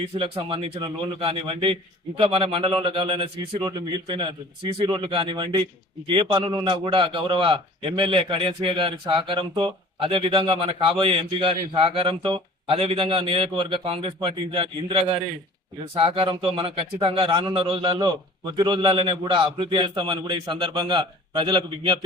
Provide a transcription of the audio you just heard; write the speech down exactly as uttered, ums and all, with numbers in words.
బీసీలకు సంబంధించిన లోన్లు కానివ్వండి, ఇంకా మన మండలంలో కావాలైన సీసీ రోడ్లు, మిగిలిపోయిన సీసీ రోడ్లు కానివ్వండి, ఇంకే పనులు ఉన్నా కూడా గౌరవ ఎమ్మెల్యే కడియం శ్రీహరి గారి సహకారంతో, అదే విధంగా మన కాబోయే ఎంపీ గారి సహకారంతో, అదే విధంగా నియోజకవర్గ కాంగ్రెస్ పార్టీ ఇన్ఛార్జ్ ఇందిరా గారి సహకారంతో మనం ఖచ్చితంగా రానున్న రోజులలో, కొద్ది రోజులలోనే కూడా అభివృద్ధి చేస్తామని కూడా ఈ సందర్భంగా ప్రజలకు విజ్ఞప్తి.